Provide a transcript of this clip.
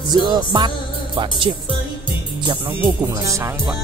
Giữa bass và treble, treble nó vô cùng là sáng các bạn.